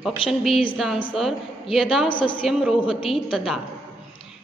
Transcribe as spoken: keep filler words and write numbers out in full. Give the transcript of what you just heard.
Option B is the answer, યદા સસ્યમ Rohit તદા.